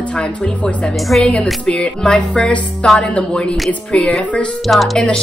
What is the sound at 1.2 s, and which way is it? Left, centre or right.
Speech, left.